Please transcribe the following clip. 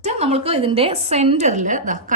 നമ്മൾക്ക് ഇതിന്റെ സെന്ററിൽ.